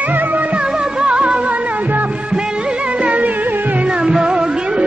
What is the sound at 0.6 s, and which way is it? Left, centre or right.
Music, centre.